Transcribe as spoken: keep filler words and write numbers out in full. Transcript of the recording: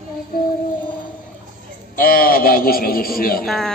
Oh, bagus, bagus ya.